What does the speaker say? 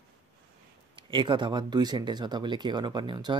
एक अथवा दुई सेन्टेन्समा तपाईँले के गर्नुपर्ने हुन्छ?